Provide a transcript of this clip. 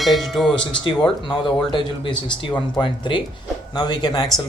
Voltage to 60 volt. Now the voltage will be 61.3. Now we can accelerate.